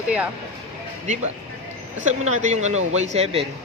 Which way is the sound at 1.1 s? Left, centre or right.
Right.